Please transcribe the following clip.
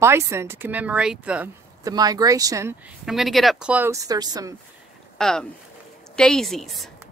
Bison to commemorate the migration. And I'm going to get up close. There's some daisies.